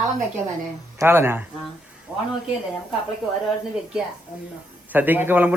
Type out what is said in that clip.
കാളം വെക്കാൻ മോനെ. കാളനാ? ആ, ഓണമൊക്കെയല്ലേ, നമുക്ക് അപ്പളേക്ക് ഓരോരുന്ന് വെക്കുക ഒന്ന്. സദ്യക്കൊക്കെ വിളമ്പ്.